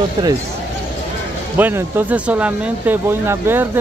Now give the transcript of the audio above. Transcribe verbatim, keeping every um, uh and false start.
Tres. Bueno, entonces solamente boina verde.